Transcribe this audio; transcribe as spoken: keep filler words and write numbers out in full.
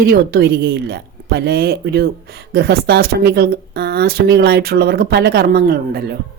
ഒത്തുവരികയില്ല. പല ഒരു ഗൃഹസ്ഥാശ്രമികൾ ആശ്രമികളായിട്ടുള്ളവർക്ക് പല കർമ്മങ്ങളുണ്ടല്ലോ.